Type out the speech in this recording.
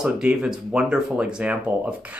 David's wonderful example of